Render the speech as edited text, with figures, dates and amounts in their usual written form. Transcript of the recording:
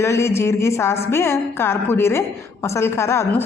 ಬೆಳ್ಳುಳ್ಳಿ, ಜೀರಿಗೆ, ಸಾಸ್ವೆ, ಖಾರ ಪುಡಿ ರೀ, ಮಸಾಲೆ ಖಾರ ಅದನ್ನು.